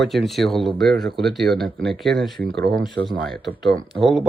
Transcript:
Потім ці голуби вже, куди ти його не кинеш, він кругом все знає. Тобто голуба.